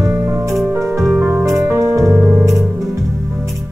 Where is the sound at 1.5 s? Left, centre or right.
Right.